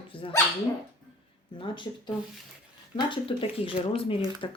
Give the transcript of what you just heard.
Взагалі, начебто таких же розмірів. Так.